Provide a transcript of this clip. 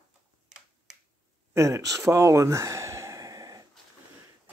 And it's falling.